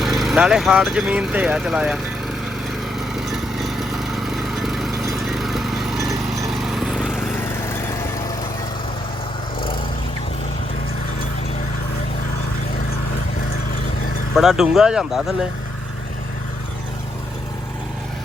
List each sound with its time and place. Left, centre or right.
0.0 s speech: centre
3.2 s lawn mower: centre
7.6 s vehicle: centre
14.3 s speech: centre